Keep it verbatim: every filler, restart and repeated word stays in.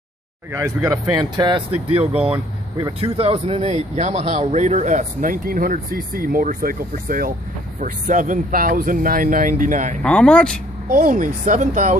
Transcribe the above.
Hey guys, we got a fantastic deal going. We have a two thousand eight Yamaha Raider S nineteen hundred C C motorcycle for sale for seven thousand nine hundred ninety-nine dollars. How much? Only seven thousand.